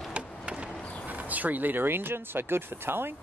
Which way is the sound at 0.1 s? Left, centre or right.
Right.